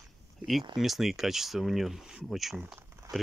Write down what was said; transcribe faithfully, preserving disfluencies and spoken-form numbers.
И мясные качества у нее очень.